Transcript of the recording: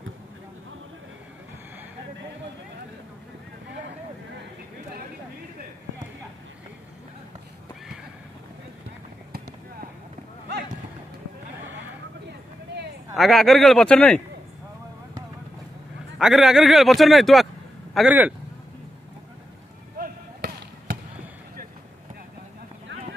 ଆଗରେ ଖେଳ, ପଛରେ ନାହିଁ। ଆଗରେ ଆଗରେ ଖେଳ, ପଛରେ ନାହିଁ। ତୁ ଆଗରେ ଖେଳ।